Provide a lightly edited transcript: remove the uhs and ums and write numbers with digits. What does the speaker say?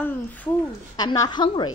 I'm full. I'm not hungry.